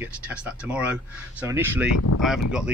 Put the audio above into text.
Get to test that tomorrow. So initially I haven't got